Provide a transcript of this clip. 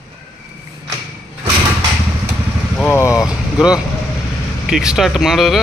ಓ ಗುರು, kick start ಮಾಡಿದ್ರೆ.